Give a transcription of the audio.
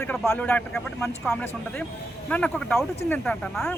ఇక్కడ బాలీవుడ్ యాక్టర్ కాబట్టి మంచి కాంబినేషన్ ఉంటుంది. నాకు ఒక డౌట్ వచ్చింది ఏంటంటే.